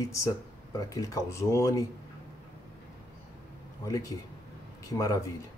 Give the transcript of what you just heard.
Pizza, para aquele calzone. Olha aqui, que maravilha.